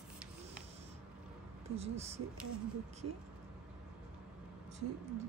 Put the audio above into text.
Pediu-se herbe aqui de.